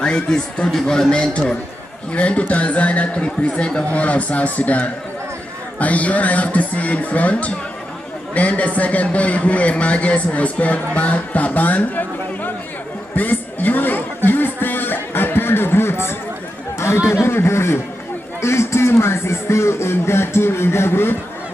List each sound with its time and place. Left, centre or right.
0.0 s a man's voice: centre
13.1 s a sound: left
16.7 s speech: left